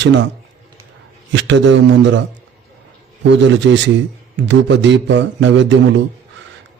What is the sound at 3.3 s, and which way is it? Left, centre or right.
A man's voice, right.